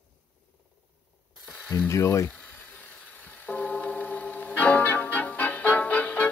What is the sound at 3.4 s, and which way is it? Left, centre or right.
Music, left.